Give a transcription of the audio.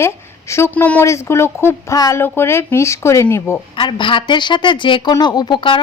শুকনো মরিচগুলো খুব ভালো করে মিক্স করে নিব। আর ভাতের সাথে যে কোনো উপকরণ।